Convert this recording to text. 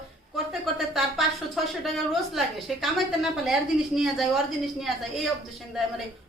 করতে করতে তার 500-600 টাকা রোজ লাগে। সে কামাইতে না পারলে এর জিনিস নিয়ে যায়, ওর জিনিস নিয়ে যায়, এই অবজেকশন দেয় মানে।